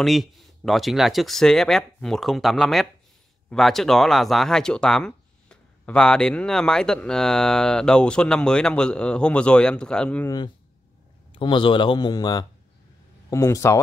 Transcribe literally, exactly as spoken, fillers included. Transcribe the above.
Sony, đó chính là chiếc xê ép ét một không tám năm S, và trước đó là giá hai triệu tám. Và đến mãi tận đầu xuân năm mới năm vừa, hôm vừa rồi em hôm vừa rồi là hôm mùng hôm mùng sáu.